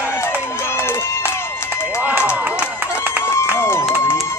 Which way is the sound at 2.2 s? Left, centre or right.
Right.